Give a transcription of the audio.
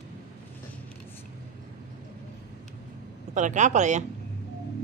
Para acá, para allá.